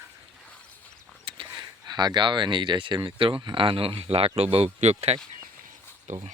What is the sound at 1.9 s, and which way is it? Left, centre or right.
Speech, right.